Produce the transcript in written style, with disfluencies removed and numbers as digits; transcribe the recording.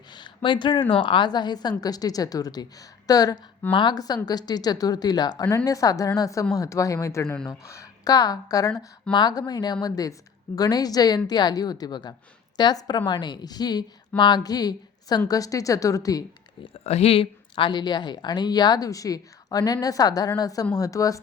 मैत्रिणींनो, आज आहे संकष्टी चतुर्थी. तर माघ संकष्टी चतुर्थीला अनन्यसाधारण असं महत्त्व आहे मैत्रिणींनो. का? कारण माघ महिन्यामध्येच गणेश जयंती आली होती बघा. त्याचप्रमाणे ही माघी संकष्टी चतुर्थी ही आलेली आहे आणि या दिवशी अनन्यसाधारण असं महत्त्व.